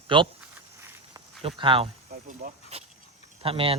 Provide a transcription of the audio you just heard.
จบ จบข่าว ไปพุ่นบ่ ถ้าแม่น